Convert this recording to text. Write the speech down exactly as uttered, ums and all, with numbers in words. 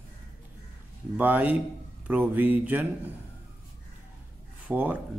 By provision for.